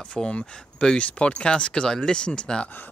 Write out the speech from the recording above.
Platform Boost podcast, because I listen to that